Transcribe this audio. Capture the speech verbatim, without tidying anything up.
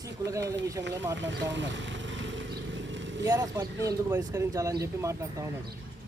కులగణన విషయంలో మాట్లాడుతూ ఉన్నారు. టీఆర్ఎస్ పార్టీని ఎందుకు బహిష్కరించాలని చెప్పి మాట్లాడుతూ ఉన్నాడు.